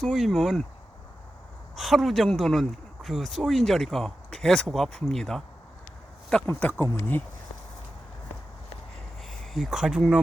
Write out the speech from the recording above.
쏘이면 하루 정도는 그 쏘인 자리가 계속 아픕니다. 따끔따끔하니. 이 가죽나무.